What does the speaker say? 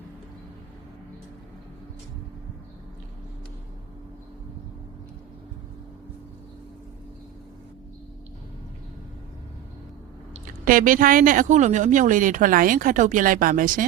တည်ပေးထားရင်းနဲ့အခုလိုမျိုးအမြုပ်လေးတွေထွက်လာရင်ခတ်ထုတ်ပစ်လိုက်ပါမယ်ရှင်။